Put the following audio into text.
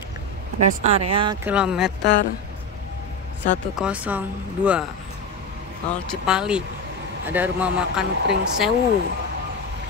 Rest area kilometer 102 Tol Cipali. Ada rumah makan Pringsewu.